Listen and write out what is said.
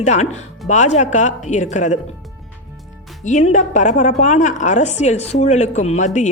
தான் பாஜக இருக்கிறது. இந்த பரபரப்பான அரசியல் சூழலுக்கு மத்தியில்.